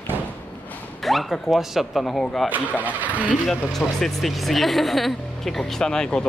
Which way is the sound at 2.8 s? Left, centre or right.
Right.